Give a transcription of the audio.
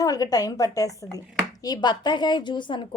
వాళ్ళకి టైం పట్టేస్తుంది. ఈ బత్తాయికాయ జ్యూస్ అనుకో.